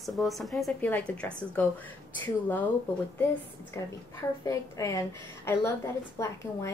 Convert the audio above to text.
Sometimes I feel like the dresses go too low, but with this, it's gonna be perfect. And I love that it's black and white.